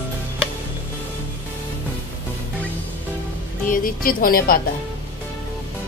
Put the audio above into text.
দিয়ে দিচ্ছি ধনে পাতা।